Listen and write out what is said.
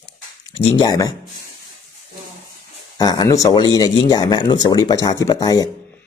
ยิ่งใหญ่ไหม อนุสาวรีย์เนี่ยยิ่งใหญ่ไหมอนุสาวรีย์ประชาธิปไตย